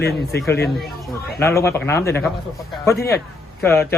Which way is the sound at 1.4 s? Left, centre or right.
Centre.